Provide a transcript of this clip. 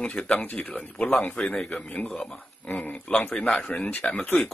去当记者，你不浪费那个名额吗？浪费纳税人钱吗？最。